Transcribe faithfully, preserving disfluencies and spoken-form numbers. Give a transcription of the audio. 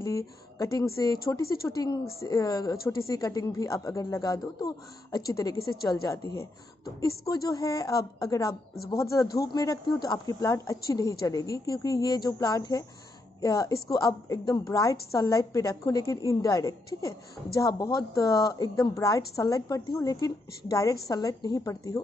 Cutting से छोटी सी छोटी छोटी सी कटिंग भी आप अगर लगा दो तो अच्छी तरीके से चल जाती है। तो इसको जो है अब अगर आप बहुत ज़्यादा धूप में रखती हो तो आपकी प्लांट अच्छी नहीं चलेगी, क्योंकि ये जो प्लांट है इसको आप एकदम ब्राइट सनलाइट पे रखो, लेकिन इनडायरेक्ट, ठीक है, जहाँ बहुत एकदम ब्राइट सनलाइट पड़ती हो लेकिन डायरेक्ट सनलाइट नहीं पड़ती हो।